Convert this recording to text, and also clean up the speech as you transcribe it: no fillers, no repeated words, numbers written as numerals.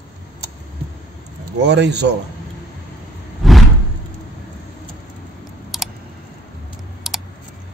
Agora isola.